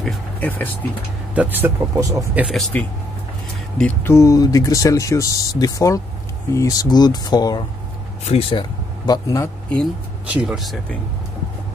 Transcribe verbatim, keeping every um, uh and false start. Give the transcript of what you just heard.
F S T. That is the purpose of F S T. The two degrees Celsius default is good for freezer, but not in chiller setting.